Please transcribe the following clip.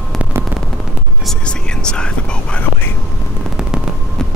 This is the inside of the boat, by the way.